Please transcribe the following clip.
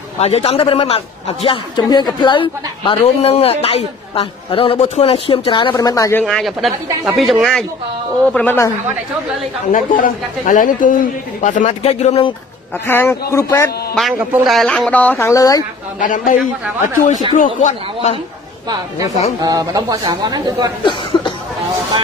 បាទ យើងចាំទៅប្រិមត្ត បាទ អាយ៉ាជំនាញកផ្លូវ បាទ រួមនឹងដៃ បាទ រងរបួសធ្ងន់និងឈាមច្រើនណាប្រិមត្ត បាទ យើងអាចផ្ដិតបាទពីចម្ងាយ។ អូ ប្រិមត្ត បាទ អាណិតគាត់ឥឡូវនេះគឺបាទ សមត្ថកិច្ចរួមនឹងខាងគ្រូពេទ្យបានកំពុងតែឡើងមកដល់ខាងលើហើយ បាទ ដើម្បីជួយសង្គ្រោះគាត់ បាទ។ បាទ ម្ដុំវត្តសាវ័នហ្នឹងគឺគាត់។